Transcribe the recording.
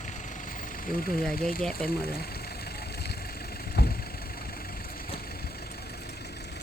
ดูเรือเยอะแยะไปหมดเลย